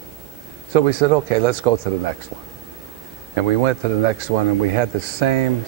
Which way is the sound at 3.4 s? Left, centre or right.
Right.